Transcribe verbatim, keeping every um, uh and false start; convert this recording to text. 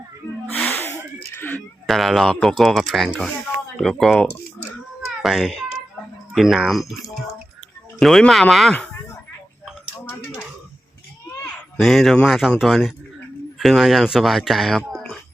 แต่เรารอโกโก้กับแฟนก่อน โกโก้ ไป กินน้ำ หนุ่ยมามา นี่ดูมาสองตัวนี้ ขึ้นมาอย่างสบายใจครับ